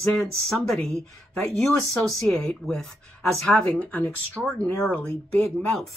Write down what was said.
Somebody that you associate with as having an extraordinarily big mouth.